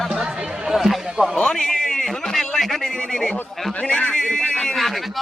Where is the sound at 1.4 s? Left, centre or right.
Centre.